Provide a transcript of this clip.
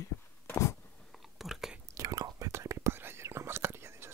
Porque yo no, me trae mi padre ayer una mascarilla de esas.